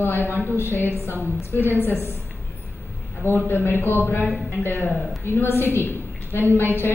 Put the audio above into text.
I want to share some experiences about Medico Abroad and university. When my child